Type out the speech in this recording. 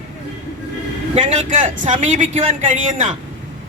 ഞങ്ങൾക്ക് സമീപിക്കുവാൻ കഴിയുന്ന.